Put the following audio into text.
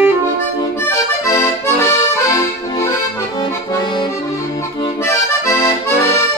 (no speech)